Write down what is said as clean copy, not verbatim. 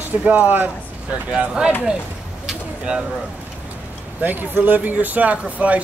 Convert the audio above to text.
To God. Sir, get out of the road. Get out of the road. Thank you for living your sacrifice.